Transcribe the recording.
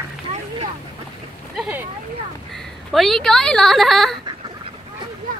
Where are you going, Lana?